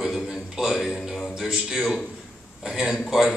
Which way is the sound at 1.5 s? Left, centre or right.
Centre.